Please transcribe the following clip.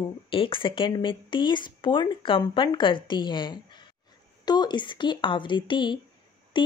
एक सेकंड में 30 पूर्ण कंपन करती है तो इसकी आवृत्ति।